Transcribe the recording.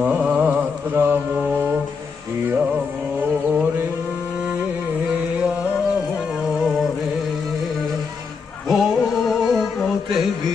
Travo, javore, javore, po tebi.